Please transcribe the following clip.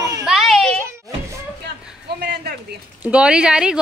Bye. वो मैंने अंदर रख दिया। गौरी जा रही।